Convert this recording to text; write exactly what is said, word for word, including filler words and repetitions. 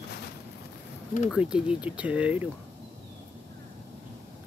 Look at the little turtle.